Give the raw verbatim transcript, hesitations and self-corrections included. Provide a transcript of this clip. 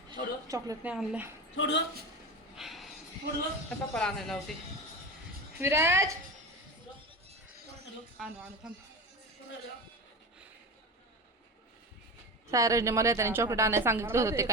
Chocolate नाही आणलं. त्या पप्पाला आणायला होते. विराज, आणू आणू, थांब. सायराजने मला येताना चॉकलेट आणायला सांगितलं होतं ते.